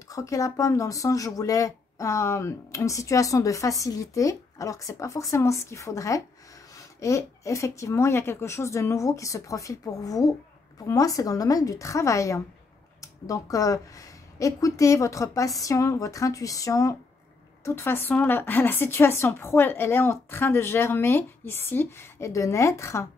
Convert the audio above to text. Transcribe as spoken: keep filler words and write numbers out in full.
Croquer la pomme dans le sens je voulais euh, une situation de facilité, alors que c'est pas forcément ce qu'il faudrait. Et effectivement, il y a quelque chose de nouveau qui se profile pour vous. Pour moi, c'est dans le domaine du travail. Donc, euh, écoutez votre passion, votre intuition. De toute façon, la, la situation pro, elle, elle est en train de germer ici et de naître.